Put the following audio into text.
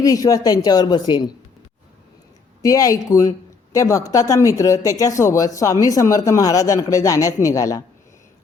विश्वास त्यांच्यावर बसेल. ते ऐकून त्या भक्ताचा मित्र त्याच्यासोबत स्वामी समर्थ महाराजांकडे जाण्यास निघाला.